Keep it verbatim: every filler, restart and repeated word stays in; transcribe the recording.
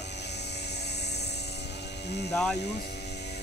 In the use.